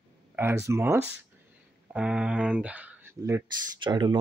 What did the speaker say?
as mass, and let's try to